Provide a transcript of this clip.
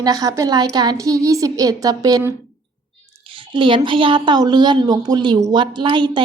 นะคะ เป็นรายการที่ 21 จะเป็น เหรียญพญาเต่าเรือนหลวงปู่หลิววัดไร่แต